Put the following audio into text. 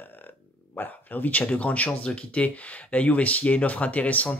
Voilà, Vlahovic a de grandes chances de quitter la Juve s'il y a une offre intéressante.